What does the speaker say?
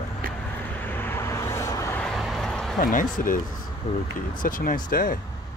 How nice it is, Haruki. It's such a nice day.